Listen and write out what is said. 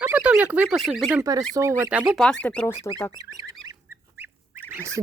А потім, як випасуть, будемо пересовувати або пасти просто так.